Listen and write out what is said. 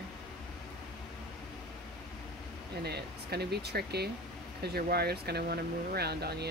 And it's going to be tricky because your wire is going to want to move around on you.